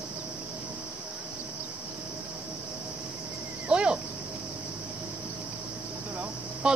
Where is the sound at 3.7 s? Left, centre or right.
Centre.